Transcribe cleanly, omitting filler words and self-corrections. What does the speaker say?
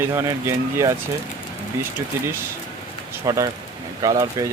এই ধরনের গেঞ্জি আছে 20 টু 30, 6টা কালার পেয়ে।